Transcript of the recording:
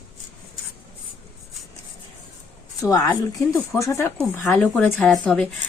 তো আলুর কিন্তু খোসাটা খুব ভালো করে ছাড়াতে হবে।